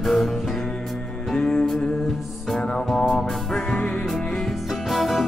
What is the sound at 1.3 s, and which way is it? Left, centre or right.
Music, left.